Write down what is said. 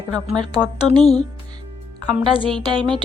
রকমের পথ তো নেই। আমরা যেই টাইমে।